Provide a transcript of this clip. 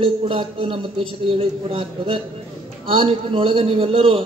ಕೂಡ ಆಗ್ತದೆ, ನಮ್ಮ ದೇಶದ ಏಳಿಗೆ ಕೂಡ ಆಗ್ತದೆ. ಆ ನಿಟ್ಟಿನೊಳಗೆ ನೀವೆಲ್ಲರೂ.